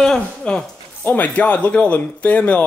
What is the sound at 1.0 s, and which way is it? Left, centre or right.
Speech, left.